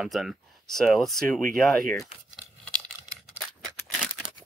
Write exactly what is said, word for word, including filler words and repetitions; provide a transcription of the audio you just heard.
Something. So let's see what we got here.